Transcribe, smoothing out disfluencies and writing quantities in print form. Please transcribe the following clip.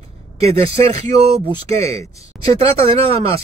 que de Sergio Busquets. Se trata de nada más.